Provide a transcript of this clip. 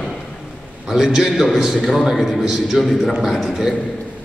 Ma leggendo queste cronache di questi giorni drammatiche,